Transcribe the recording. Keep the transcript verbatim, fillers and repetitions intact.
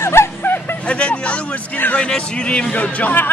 And then the other one's getting right next to you, you didn't even go jump.